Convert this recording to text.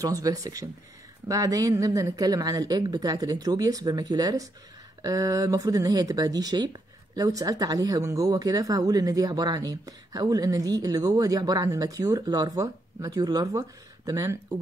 Transverse section. بعدين نبدا نتكلم عن ال egg بتاعه ال Enterobius vermicularis. المفروض ان هي تبقى D shape. لو اتسالت عليها من جوه كده فهقول ان دي عبارة عن إيه؟ هقول ان دي اللي جوه دي عبارة عن ال mature larva، mature larva، تمام.